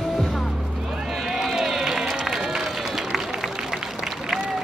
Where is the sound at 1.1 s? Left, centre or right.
Centre.